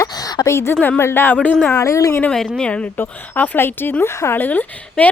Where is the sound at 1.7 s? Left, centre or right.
Left.